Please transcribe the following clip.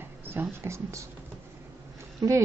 Сделать лестницу. Да.